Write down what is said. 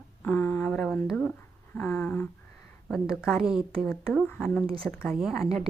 ಅವರ ಒಂದು ಕಾರ್ಯ ಇತ್ತು ಇವತ್ತು, 11 ದಿವಸದ ಕಾರ್ಯ, 12.